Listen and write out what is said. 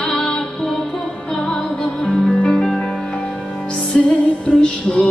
Покохала, все пройшло.